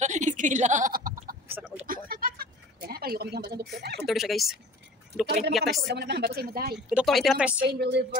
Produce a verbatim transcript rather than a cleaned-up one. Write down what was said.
Eskwela. Sa ako doktor. Kaya pareho kami gihambal sa doktor. Doktor siya, guys. Doktor in Pilates. Daw na hambal ko sa imo, day. Doktor in Pilates. Pain reliever.